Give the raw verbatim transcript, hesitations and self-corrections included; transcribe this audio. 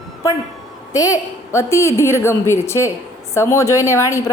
પણ તે અતિ ધીર ગંભીર છે. સમો જોઈને વાણી.